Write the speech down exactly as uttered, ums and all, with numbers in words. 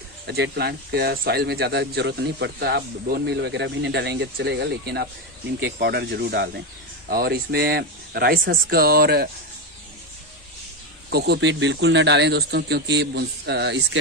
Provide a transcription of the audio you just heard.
Jade plant का soil में ज़्यादा ज़रूरत नहीं पड़ता, आप बोन मील वगैरह भी नहीं डालेंगे तो चलेगा, लेकिन आप नीम केक पाउडर ज़रूर डाल दें। और इसमें राइस हस्क और कोकोपीट बिल्कुल ना डालें दोस्तों, क्योंकि इसके।